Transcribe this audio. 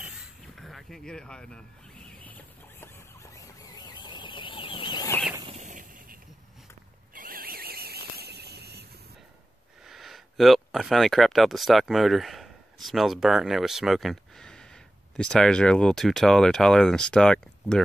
I can't get it high enough. Yep, I finally crapped out the stock motor. It smells burnt and it was smoking. These tires are a little too tall. They're taller than stock. They're